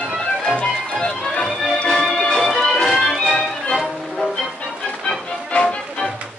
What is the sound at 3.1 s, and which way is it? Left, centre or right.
Music, centre.